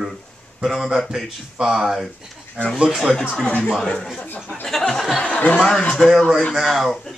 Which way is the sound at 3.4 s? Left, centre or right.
Left.